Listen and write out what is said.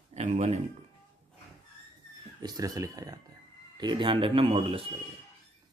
M1 M2, इस तरह से लिखा जाता है, ठीक है। ध्यान रखना, मॉडुलस लगेगा।